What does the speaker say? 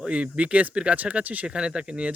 ওই বিকেএসপির কাছাকাছি, সেখানে তাকে নিয়ে।